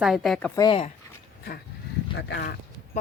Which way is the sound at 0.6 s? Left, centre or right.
Left.